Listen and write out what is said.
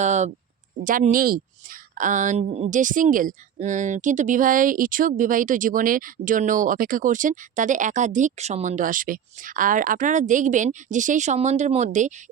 যার নেই, যে সিঙ্গেল কিন্তু বিবাহের ইচ্ছুক, বিবাহিত জীবনের জন্য অপেক্ষা করছেন, তাদের একাধিক সম্বন্ধ আসবে। আর আপনারা দেখবেন যে সেই সম্বন্ধের মধ্যে।